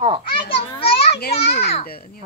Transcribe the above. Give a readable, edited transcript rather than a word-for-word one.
应该用录影的。